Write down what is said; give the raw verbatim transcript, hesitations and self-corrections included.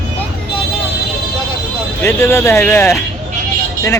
যেতে যেতে হইবে।